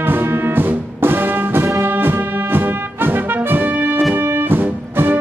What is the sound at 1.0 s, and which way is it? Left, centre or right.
Music, right.